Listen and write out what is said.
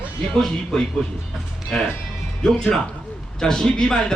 이 꽃이 이뻐, 이 꽃이. 예. 용춘아. 자, 12만입니다.